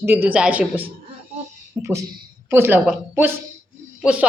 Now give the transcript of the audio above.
दिदूचा आशी पुस पुस पुस लवकर पुस पुस.